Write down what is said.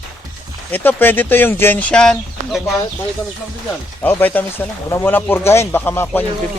Ito, pwede to yung gentian. Ganyan. Vitamins lang din yan. Oh, vitamins na lang. Huwag na muna purgahin, baka makuha yung bibig.